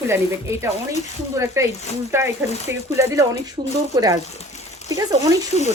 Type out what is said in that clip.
খুলে নেবেন। এটা অনেক সুন্দর একটা, এই ঝুলটা এখান থেকে খুলে দিলে অনেক সুন্দর করে আসবে, ঠিক আছে? অনেক সুন্দর।